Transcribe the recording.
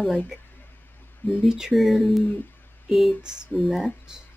Like literally 8 left.